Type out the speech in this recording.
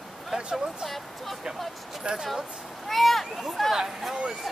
Petulance? Talk amongst yourselves. Petulance? Grant, Who the hell is